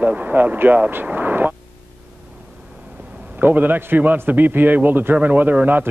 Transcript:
Out of jobs. Over the next few months, the BPA will determine whether or not to